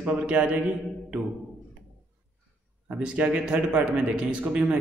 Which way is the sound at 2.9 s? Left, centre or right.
Right.